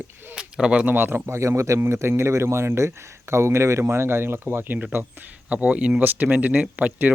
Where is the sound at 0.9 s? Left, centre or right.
Right.